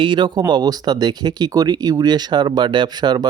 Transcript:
এই রকম অবস্থা দেখে কি করি, ইউরিয়া সার বা ড্যাপ সার বা